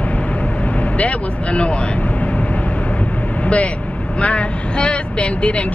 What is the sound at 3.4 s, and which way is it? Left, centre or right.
Vehicle, left.